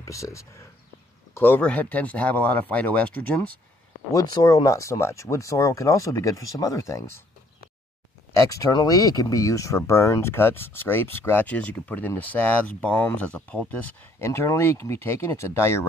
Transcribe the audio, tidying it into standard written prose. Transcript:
Purposes. Clover tends to have a lot of phytoestrogens. Woodsorrel, not so much. Wood sorrel can also be good for some other things. Externally, it can be used for burns, cuts, scrapes, scratches. You can put it into salves, balms, as a poultice. Internally, it can be taken. It's a diuretic.